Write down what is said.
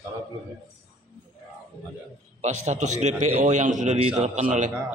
Pak, status DPO yang sudah ditetapkan oleh.